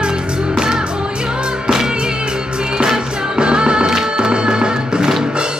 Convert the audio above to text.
Oyun değil ki yaşamak.